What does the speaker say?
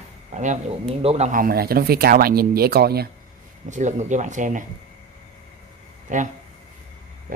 Bạn thấy không? Một miếng đốt đông hồng này cho nó phía cao bạn nhìn dễ coi nha. Mình sẽ lật ngược cho bạn xem nè, thấy không?